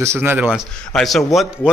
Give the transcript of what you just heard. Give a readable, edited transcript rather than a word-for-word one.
This is Netherlands. All right, so what